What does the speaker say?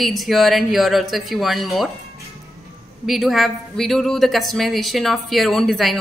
Beads here and here also if you want more. We do the customization of your own design.